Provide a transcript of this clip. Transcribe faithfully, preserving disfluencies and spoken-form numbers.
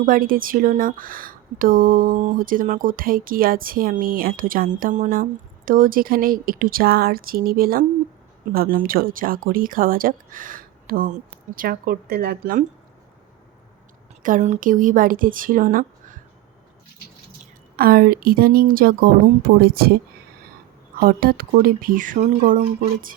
বাড়িতে ছিল না, তো হচ্ছে তোমার কোথায় কী আছে আমি এত জানতামও না। তো যেখানে একটু চা আর চিনি পেলাম, ভাবলাম চলো চা করেই খাওয়া যাক। তো চা করতে লাগলাম, কারণ কেউই বাড়িতে ছিল না। আর ইদানিং যা গরম পড়েছে, হঠাৎ করে ভীষণ গরম পড়েছে।